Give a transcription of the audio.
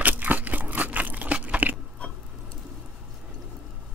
(no speech)